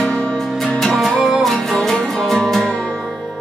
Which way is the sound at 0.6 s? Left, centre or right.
Centre.